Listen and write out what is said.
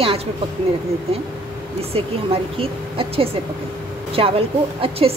आंच पे पकने रख देते हैं, जिससे कि हमारी खीर अच्छे से पके। चावल को अच्छे से।